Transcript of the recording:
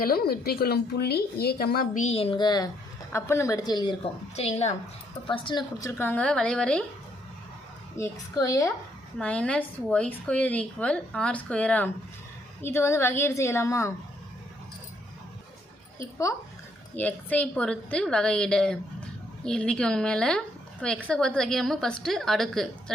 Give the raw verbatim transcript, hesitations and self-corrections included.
வெற்றி கொள்ளும் புள்ளி ஏ கமா பி என்க அப்போ நம்ம எடுத்து எழுதியிருக்கோம், சரிங்களா? இப்போ ஃபஸ்ட்டு என்ன கொடுத்துருக்காங்க? வளைவரை x square minus y square equal r ஸ்கொயரா? இது வந்து வகையீடு செய்யலாமா? இப்போது எக்ஸை பொறுத்து வகையீடு எழுதிக்கோங்க மேலே. இப்போ எக்ஸை பொறுத்து வகையிடும்போது ஃபஸ்ட்டு அடுக்கு.